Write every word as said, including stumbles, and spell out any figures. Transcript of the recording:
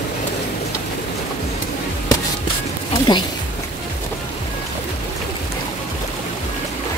Okay.